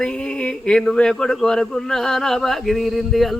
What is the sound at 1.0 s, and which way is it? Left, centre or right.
Male singing, centre.